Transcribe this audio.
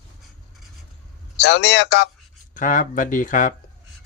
แถวเนี้ยครับ ครับสวัสดีครับ